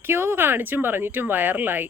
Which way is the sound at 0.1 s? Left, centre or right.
Right.